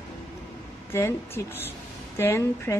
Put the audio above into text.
Then press.